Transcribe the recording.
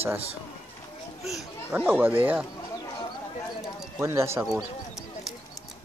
Sasa. Bana kubabeya. Wenda sakula.